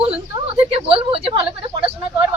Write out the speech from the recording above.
বলুন তো, ওদেরকে বলবো যে ভালো করে পড়াশোনা কর।